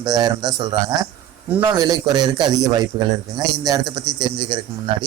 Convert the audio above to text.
80,000 தான் சொல்கிறாங்க. இன்னும் விலை குறையறதுக்கு அதிக வாய்ப்புகள் இருக்குங்க. இந்த இடத்த பற்றி தெரிஞ்சுக்கிறதுக்கு முன்னாடி.